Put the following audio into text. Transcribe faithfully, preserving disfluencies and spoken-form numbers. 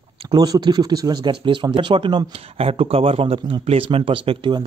Close to three fifty students gets placed from. That's what you know I had to cover from the placement perspective. And